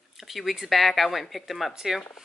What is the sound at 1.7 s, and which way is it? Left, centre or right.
Speech, centre.